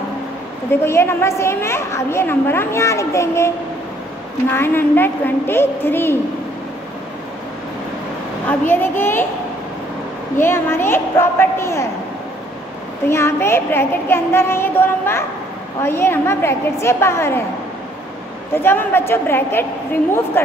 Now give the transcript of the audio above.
तो देखो ये नंबर सेम है, अब ये नंबर हम यहाँ लिख देंगे 923। अब ये देखिए ये हमारी एक प्रॉपर्टी है, तो यहाँ पे ब्रैकेट के अंदर है ये दो नंबर और ये नंबर ब्रैकेट से बाहर है। तो जब हम बच्चों ब्रैकेट रिमूव कर